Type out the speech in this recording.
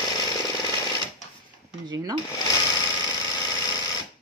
نجي هنا.